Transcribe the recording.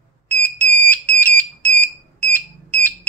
(no speech)